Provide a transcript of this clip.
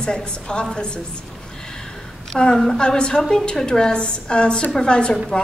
Six offices. I was hoping to address Supervisor